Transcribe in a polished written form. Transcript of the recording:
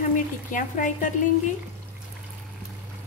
हम ये टिक्कियाँ फ्राई कर लेंगे।